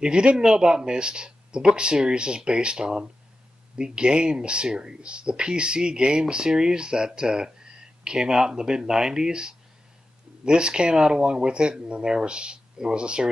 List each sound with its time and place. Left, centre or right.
0.0 s speech: centre